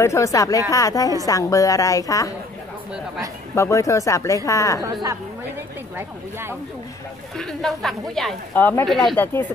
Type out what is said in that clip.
อร์โทรศัพท์เลยค่ะ ถ้าให้สั่งเบอร์อะไรคะ เบอร์ต่อไป บอกเบอร์โทรศัพท์เลยค่ะ โทรศัพท์ไม่ได้ติดไว้ของผู้ใหญ่ ต้องสั่งผู้ใหญ่ อ๋อไม่เป็นไรแต่ที่